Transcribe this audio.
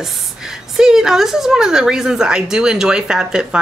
See, now this is one of the reasons that I do enjoy FabFitFun.